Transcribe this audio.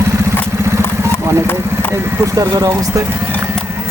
অনেকে পরিষ্কার করা অবস্থায়।